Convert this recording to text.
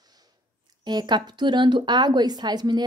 capturando água e sais minerais.